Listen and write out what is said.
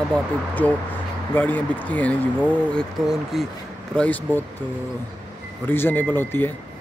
पे जो गाड़ियाँ बिकती हैं जी, वो एक तो उनकी प्राइस बहुत रीज़नेबल होती है।